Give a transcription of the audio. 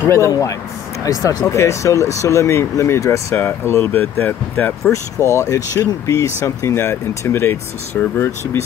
Red and white. I started there. So let me address that a little bit. That first of all, it shouldn't be something that intimidates the server. It should be